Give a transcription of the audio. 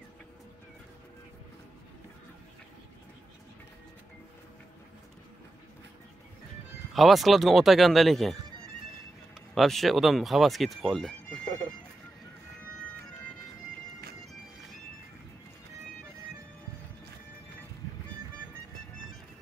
Havas qiladigan ot ekanda lekin. Вообще odam havas ketib qoldi.